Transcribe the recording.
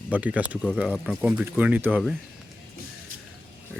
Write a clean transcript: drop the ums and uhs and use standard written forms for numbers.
বাকি কাজটুকু আপনার কমপ্লিট করে নিতে হবে।